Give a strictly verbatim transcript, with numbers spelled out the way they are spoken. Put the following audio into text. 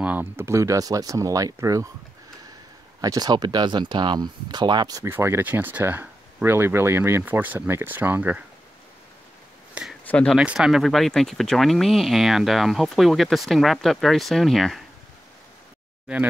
Um, the blue does let some of the light through. I just hope it doesn't um, collapse before I get a chance to really, really reinforce it and make it stronger. So until next time, everybody, thank you for joining me, and um, hopefully we'll get this thing wrapped up very soon here. Then.